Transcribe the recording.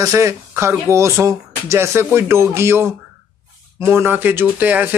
जैसे खरगोश हो, जैसे कोई डॉगी हो। मोना के जूते ऐसे।